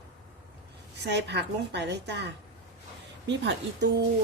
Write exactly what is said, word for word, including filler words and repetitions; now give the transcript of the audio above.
ใส่ผักลงไปเลยจ้า มีผักอีตู